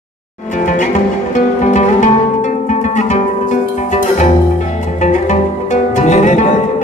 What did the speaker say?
मेरे।